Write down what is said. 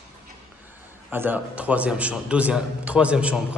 هذا troisième chambre، deuxième، troisième chambre.